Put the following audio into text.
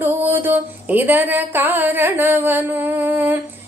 ಇದರ ಕಾರಣವನು.